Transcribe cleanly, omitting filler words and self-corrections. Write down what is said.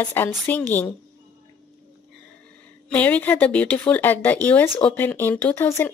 And singing. Marika the Beautiful at the US Open in 2000.